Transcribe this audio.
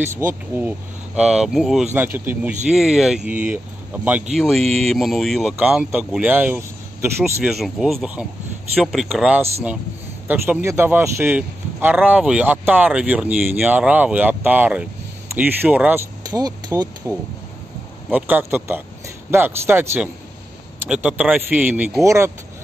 Вот у, значит, и музея, и могилы Иммануила Канта гуляю, дышу свежим воздухом. Все прекрасно. Так что мне до вашей оравы, отары вернее, не оравы, отары. Еще раз, тьфу-тьфу-тьфу. Вот как-то так. Да, кстати, это трофейный город.